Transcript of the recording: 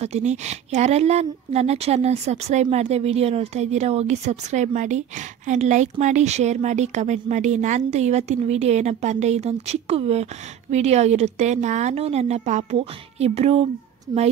ಯಾರೆಲ್ಲ ನನ್ನ channel subscribe ಮಾಡದೆ ವಿಡಿಯೋ ನೋಡ್ತಾ ಇದ್ದೀರಾ, ಹೋಗಿ ಸಬ್ಸ್ಕ್ರೈಬ್ ಮಾಡಿ ಆ್ಯಂಡ್ ಲೈಕ್ ಮಾಡಿ, ಶೇರ್ ಮಾಡಿ, ಕಮೆಂಟ್ ಮಾಡಿ. ನಂದು ಇವತ್ತಿನ ವಿಡಿಯೋ ಏನಪ್ಪ ಅಂದರೆ, ಇದೊಂದು ಚಿಕ್ಕ ವಿಡಿಯೋ ಆಗಿರುತ್ತೆ. ನಾನು ನನ್ನ ಪಾಪು ಇಬ್ಬರು.